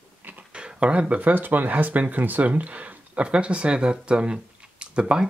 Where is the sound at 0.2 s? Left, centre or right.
Right.